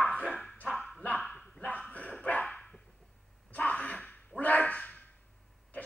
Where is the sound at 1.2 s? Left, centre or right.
Centre.